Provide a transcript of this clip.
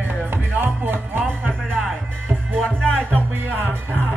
พี่น้องบวชพร้อมกันไม่ได้ บวชได้ต้องมีหางนาค